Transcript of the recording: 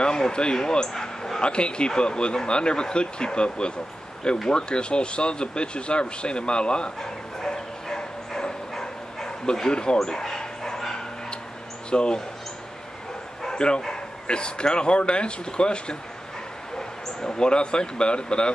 I'm going to tell you what, I can't keep up with them. I never could keep up with them. They're working as little sons of bitches I ever seen in my life. But good-hearted. So, you know, it's kind of hard to answer the question, you know, what I think about it, but I